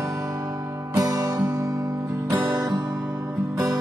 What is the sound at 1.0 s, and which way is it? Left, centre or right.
Music, right.